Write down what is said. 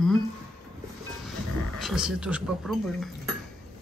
Сейчас я тоже попробую.